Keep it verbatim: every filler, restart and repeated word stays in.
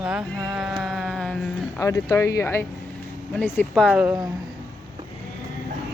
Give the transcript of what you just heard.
Auditorium ay municipal.